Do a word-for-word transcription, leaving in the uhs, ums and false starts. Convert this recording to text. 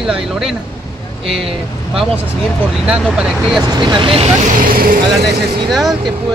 Y Lorena. Eh, vamos a seguir coordinando para que ellas estén atentas a la necesidad que puede.